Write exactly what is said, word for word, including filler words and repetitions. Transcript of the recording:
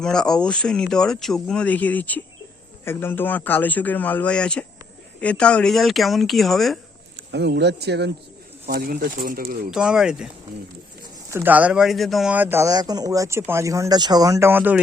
তোমরা অবশ্যই নিতে পারো। চোখগুলো দেখিয়ে দিচ্ছি, একদম তোমার কালো চোখের মালবাই আছে। এ তাও রেজাল্ট কেমন কি হবে? আমি উড়াচ্ছি এখন পাঁচ ঘন্টা ছ ঘন্টা করে উড়ছি। তোমার বাড়িতে? তো দাদার বাড়িতে তোমার দাদা এখন উড়াচ্ছে পাঁচ ঘন্টা ছ ঘন্টা মতো।